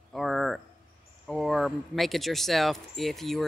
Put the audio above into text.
Or make it yourself if you are